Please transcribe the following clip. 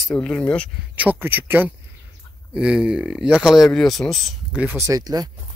Öldürmüyor. Çok küçükken yakalayabiliyorsunuz glifosatle.